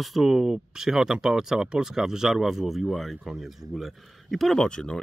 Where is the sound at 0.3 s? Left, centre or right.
Centre.